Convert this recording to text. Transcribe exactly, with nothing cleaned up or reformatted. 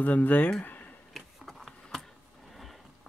Them there.